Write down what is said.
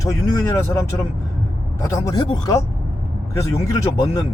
저 윤용현이라는 사람처럼 나도 한번 해볼까? 그래서 용기를 좀 얻는.